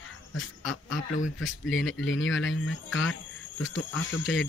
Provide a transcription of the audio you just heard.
बस आप लोग बस लेने वाला हूँ मैं कार। दोस्तों आप लोग जाइए।